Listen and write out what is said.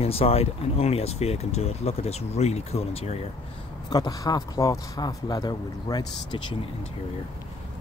Inside, and only Asfiya can do it. Look at this really cool interior. We've got the half cloth, half leather with red stitching interior.